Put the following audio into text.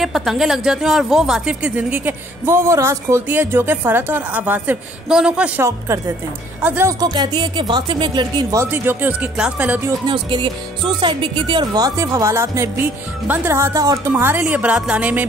पतंगे लग जाते हैं और वो वासिफ की ज़िंदगी के वो राज खोलती है जो कि फरहत और वासिफ दोनों को शॉक कर देते हैं। अजरा उसको कहती है कि वासिफ में एक लड़की इन्वॉल्व थी जो कि उसकी क्लास फेलो थी, उसने उसके लिए सुसाइड भी की थी और वासिफ हवालात में भी बंद रहा था और तुम्हारे लिए बारात लाने में।